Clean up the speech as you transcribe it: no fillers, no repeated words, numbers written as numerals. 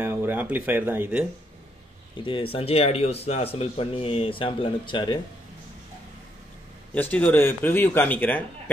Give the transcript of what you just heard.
ஒரு ஆம்ப்ளிஃபையர் தான் இது. இது சஞ்சய் ஆடியோஸ் தான் அசம்பிள் பண்ணி சாம்பிள் அனுப்பிச்சாரு. ஜஸ்ட் இது ஒரு ப்ரிவியூ காமிக்கிறேன்.